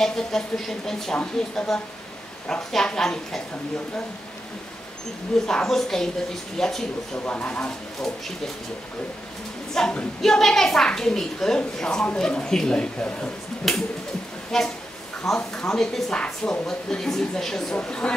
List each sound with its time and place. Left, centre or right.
0.0 s a woman's voice: centre
5.5 s a woman's voice: centre
7.2 s speech: left
9.8 s a woman's voice: centre
13.7 s finger snapping: centre
15.3 s a woman's voice: centre